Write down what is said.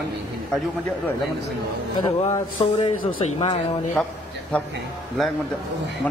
อายุมันเยอะด้วยแล้วมัน ก็ถือว่าสู้ได้สูสีมากนะวันนี้ ครับครับแรงมันจะมัน